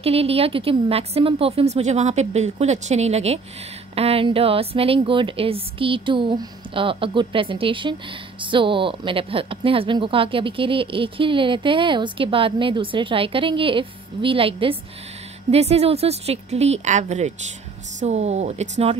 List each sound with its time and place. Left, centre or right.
0.0 s a woman's voice: right